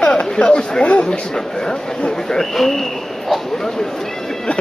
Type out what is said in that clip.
結婚式だよ。